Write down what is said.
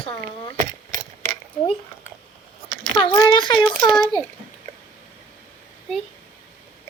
ค่ะ อุ้ย ขอโทษนะคะทุกคน เฮ้ย